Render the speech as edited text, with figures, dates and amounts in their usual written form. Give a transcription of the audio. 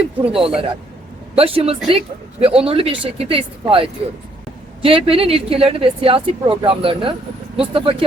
Kurulu olarak başımız dik ve onurlu bir şekilde istifa ediyoruz. CHP'nin ilkelerini ve siyasi programlarını Mustafa